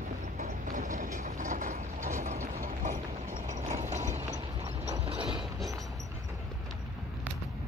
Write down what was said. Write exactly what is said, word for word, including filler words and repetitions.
(no speech)